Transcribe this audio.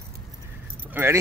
Ready?